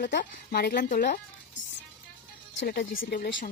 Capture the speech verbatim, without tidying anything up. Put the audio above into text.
মারেগলান তোলা ছেলেটা ড্রেসিং টেবিলের সঙ্গে।